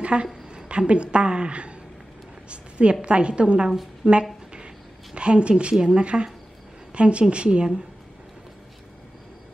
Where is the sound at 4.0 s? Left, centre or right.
Right.